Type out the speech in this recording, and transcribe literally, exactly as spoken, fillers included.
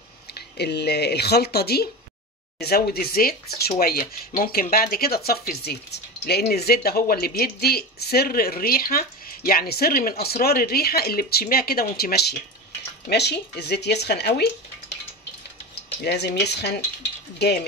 الخلطة دي. زود الزيت شوية، ممكن بعد كده تصفي الزيت، لأن الزيت ده هو اللي بيدي سر الريحة، يعني سر من أسرار الريحة اللي بتشميها كده وانت ماشية. ماشي، الزيت يسخن قوي، لازم يسخن جامد.